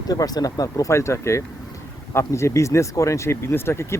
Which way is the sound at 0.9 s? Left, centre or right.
Left.